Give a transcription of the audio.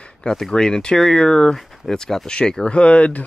Got the great interior. It's got the shaker hood.